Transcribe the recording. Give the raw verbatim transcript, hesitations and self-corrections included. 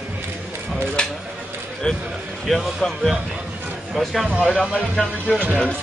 Ayranı. Evet, gel bakalım be. Başkanım, ayranları ikram ediyorum yani.